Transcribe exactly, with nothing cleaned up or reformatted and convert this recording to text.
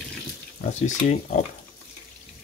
As you see, up.